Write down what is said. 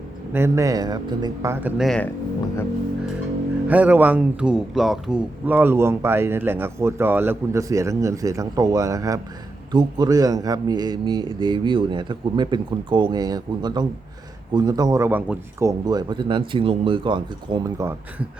แน่ๆครับทะเนงป้ากันแน่นะครับ ให้ระวังถูกหลอกถูกล่อลวงไปในแหล่งอโคจร แล้วคุณจะเสียทั้งเงินเสียทั้งตัวนะครับ ทุกเรื่องครับมี Devil เนี่ย ถ้าคุณไม่เป็นคนโกงเองคุณก็ต้องระวังคนที่โกงด้วย เพราะฉะนั้นชิงลงมือก่อนคือโกงมันก่อน